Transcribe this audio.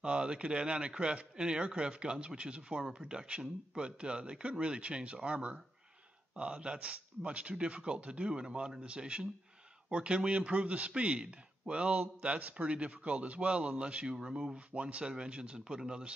They could add anti-aircraft guns, which is a form of protection, but they couldn't really change the armor. That's much too difficult to do in a modernization. Or can we improve the speed? Well, that's pretty difficult as well, unless you remove one set of engines and put another